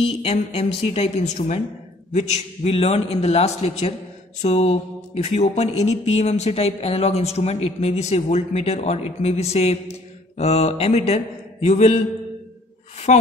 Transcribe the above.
PMMC type instrument, which we learned in the last lecture. So if you open any PMMC type analog instrument, it may be say voltmeter or it may be say ammeter, you will